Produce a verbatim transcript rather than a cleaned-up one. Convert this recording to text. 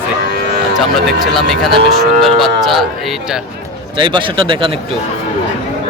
আচ্ছা, আমরা দেখছিলাম এখানে বেশ সুন্দর বাচ্চা এইটা। এই পাশেরটা দেখান একটু।